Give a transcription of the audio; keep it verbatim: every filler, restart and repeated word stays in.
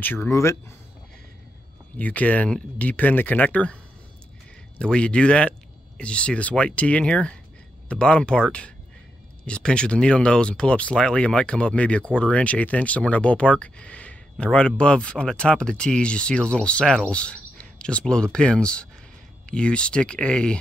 Once you remove it, you can depin the connector. The way you do that is you see this white T in here, the bottom part, you just pinch with the needle nose and pull up slightly. It might come up maybe a quarter inch, eighth inch, somewhere in that ballpark. Now right above on the top of the T's, you see those little saddles just below the pins. You stick a